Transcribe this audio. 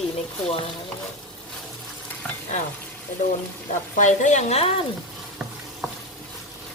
ในครัวนะคะ อ้าวไปโดนดับไฟซะอย่างนั้น